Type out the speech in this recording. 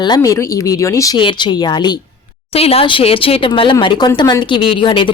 మీరు ఈ వీడియోని షేర్ చేయాలి. సో ఇలా షేర్ చేయటం వల్ల మరికొంతమందికి వీడియో అనేది